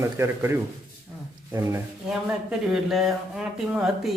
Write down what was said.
અત્યારે કર્યું એમને? એમણે કર્યું એટલે આંટીમાં હતી.